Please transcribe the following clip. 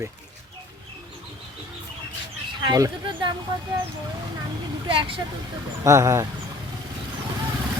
শাড়ি দুটোর দাম কত আর বইয়ের নাম কি? দুটো একসাথে উত্তর দেবে? হ্যাঁ হ্যাঁ।